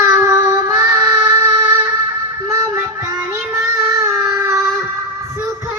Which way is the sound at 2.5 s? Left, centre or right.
Right.